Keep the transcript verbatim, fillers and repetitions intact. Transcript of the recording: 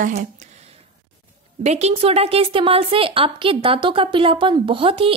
है। Baking soda के इस्तेमाल से आपके दांतों का पीलापन बहुत ही।